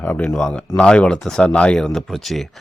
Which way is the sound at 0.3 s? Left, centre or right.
Centre.